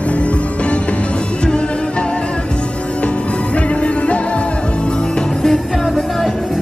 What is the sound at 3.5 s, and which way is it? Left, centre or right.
Music, left.